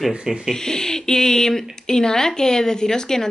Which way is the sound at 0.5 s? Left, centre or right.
Centre.